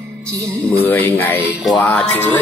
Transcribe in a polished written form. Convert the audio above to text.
10 ngày qua chưa.